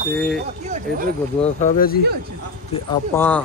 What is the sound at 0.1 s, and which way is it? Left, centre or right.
Speech, centre.